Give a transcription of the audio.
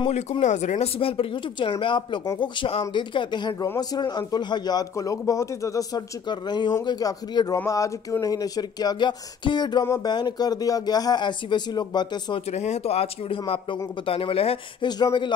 अस्सलामुअलैकुम नाज़रीन, नसीब helper YouTube channel में आप लोगों को खुश आमदीद कहते हैं। ड्रामा सीरियल अंतुल हयात को लोग बहुत ही ज़्यादा सर्च कर रहे होंगे कि आखिर ये ड्रामा आज क्यों नहीं नशर किया गया, कि ये ड्रामा बैन कर दिया गया है, ऐसी वैसी लोग बातें सोच रहे हैं। तो आज की वीडियो हम आप लोगों को बताने वाले हैं इस ड्रामे के।